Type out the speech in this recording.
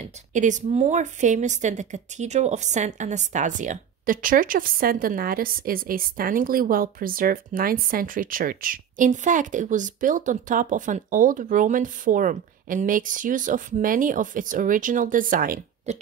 It is more famous than the Cathedral of St. Anastasia. The Church of St. Donatus is a stunningly well-preserved 9th century church. In fact, it was built on top of an old Roman forum and makes use of many of its original design. The